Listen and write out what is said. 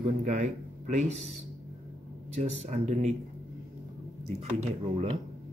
Ribbon guide placed just underneath the printhead roller.